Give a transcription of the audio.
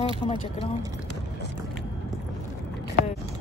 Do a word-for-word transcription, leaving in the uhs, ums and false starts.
I put my jacket on. Cause